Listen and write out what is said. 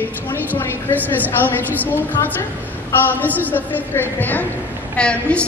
2020 Christmas Elementary School concert. This is the fifth grade band, and we